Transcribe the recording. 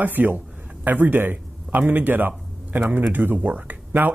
I feel every day, I'm going to get up and I'm going to do the work. Now,